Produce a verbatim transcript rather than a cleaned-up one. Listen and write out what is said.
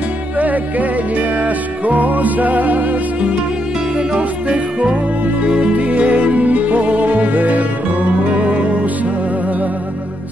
Pequeñas cosas que nos dejó un tiempo de rosas.